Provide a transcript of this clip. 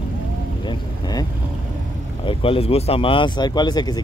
Miren, ¿eh? A ver cuál les gusta más, a ver cuál es el que se